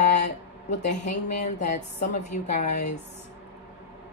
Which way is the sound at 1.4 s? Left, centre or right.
Left.